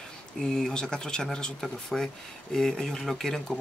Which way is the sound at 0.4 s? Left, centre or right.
Centre.